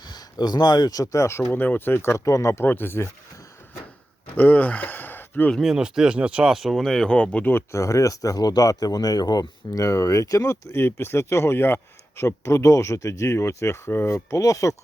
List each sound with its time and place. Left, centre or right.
0.1 s speech: left
1.5 s speech: left
2.6 s speech: left
4.4 s speech: left
5.5 s speech: centre
6.5 s speech: centre
6.8 s speech: centre
7.5 s speech: left
14.4 s speech: left